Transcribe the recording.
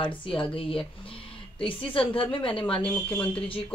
सी आ गई है। तो इसी संदर्भ में मैंने माननीय मुख्यमंत्री जी को।